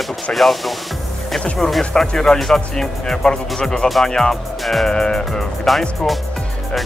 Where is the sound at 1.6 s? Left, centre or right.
Centre.